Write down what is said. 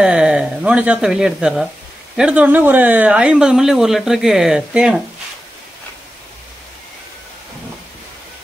Noni சாத்தை வெளியே எடுத்துடுறோம். எடுத்த உடனே ஒரு 50 மில்லி 1 லிட்டருக்கு தேன்.